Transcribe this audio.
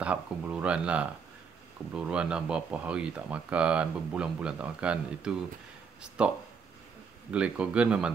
Tahap kebuluran lah. Kebuluran dah berapa hari tak makan, berbulan-bulan tak makan, itu stok glycogen memang.